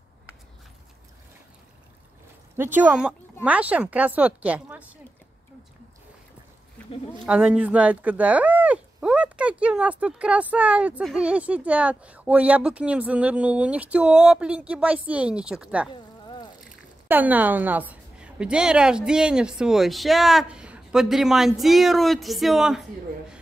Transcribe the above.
Ну чего, машем, красотки? Она не знает, куда. Ой, вот какие у нас тут красавицы две сидят. Ой, я бы к ним занырнула. У них тепленький бассейничек-то. Она у нас в день рождения в свой. Ща подремонтирует все.